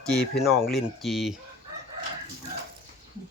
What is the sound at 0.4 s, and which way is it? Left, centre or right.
Speech, centre.